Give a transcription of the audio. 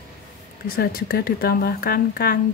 Bisa juga ditambahkan.